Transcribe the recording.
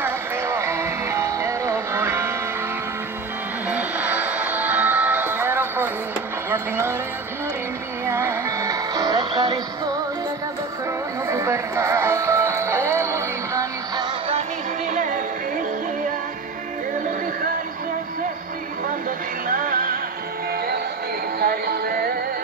Θεό. Χαίρω πολύ, χαίρω πολύ για την ωραία γνωριμία. Σε ευχαριστώ για κάθε χρόνο που περνά. Δεν μου τη δάνεισε κανείς την ευτυχία και μου τη χάρισες εσύ παντοτινά. Και μου τη χάρισες.